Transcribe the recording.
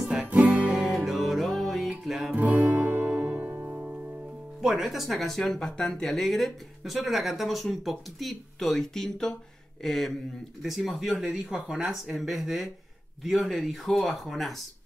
Hasta que él oró y clamó. Bueno, esta es una canción bastante alegre. Nosotros la cantamos un poquitito distinto. Decimos Dios le dijo a Jonás en vez de Dios le dijo a Jonás.